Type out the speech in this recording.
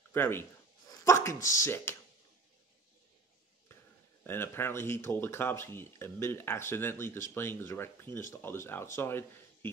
Very fucking sick. And apparently he told the cops he admitted accidentally displaying his erect penis to others outside. He